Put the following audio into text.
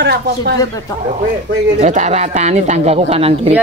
Ora apa-apa. Ya tak ratani tanggaku kanan kiri.